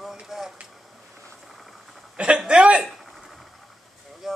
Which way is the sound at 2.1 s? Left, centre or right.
Right.